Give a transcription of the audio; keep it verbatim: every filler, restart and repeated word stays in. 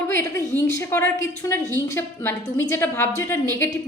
এটাতে হিংসে করার কিচ্ছু না। হিংসে মানে তুমি যেটা ভাবছো এটা নেগেটিভ।